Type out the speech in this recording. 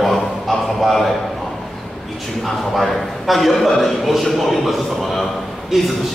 光 ultraviolet 啊，extreme ultraviolet。那原本的 evolution mode 用的是什么呢？一直。